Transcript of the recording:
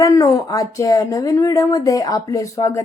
मित्रांनो, आजच्या या नवीन व्हिडिओमध्ये आपले स्वागत.